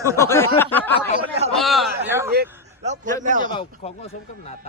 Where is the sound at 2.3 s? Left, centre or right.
Right.